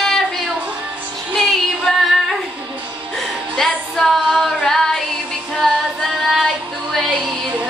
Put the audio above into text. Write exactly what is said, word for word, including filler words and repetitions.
There and watch me burn. That's alright, because I like the way it